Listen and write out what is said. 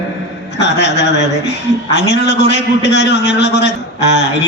അതെ അതെ അതെ അതെ. അങ്ങനെയുള്ള കുറെ കൂട്ടുകാരും അങ്ങനെയുള്ള കുറെ ഇനി.